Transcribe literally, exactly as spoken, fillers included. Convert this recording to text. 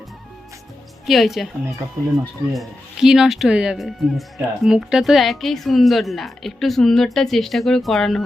কি হয়েছে? মেকআপ করলে নষ্ট হয়ে যাবে। কি নষ্ট হয়ে যাবে? মুখটা। মুখটা তো একেই সুন্দর না, একটু সুন্দরটা চেষ্টা করে করানো।